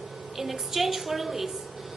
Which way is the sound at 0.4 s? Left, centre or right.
Centre.